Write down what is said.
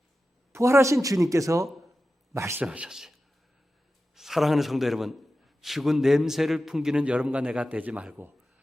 부활하신 주님께서 말씀하셨어요. 사랑하는 성도 여러분, 죽은 냄새를 풍기는 여러분과 내가 되지 말고.